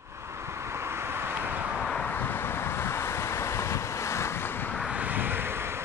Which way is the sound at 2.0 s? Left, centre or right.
Left.